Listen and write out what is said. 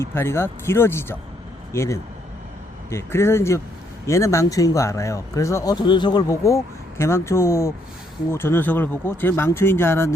이파리가 길어지죠. 얘는. 네, 그래서 이제 얘는 망초인 거 알아요. 그래서 저 녀석을 보고 개망초 저 녀석을 보고 쟤 망초인 줄 알았는데.